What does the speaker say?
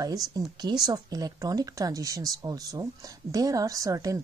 In case of electronic transitions also, there are certain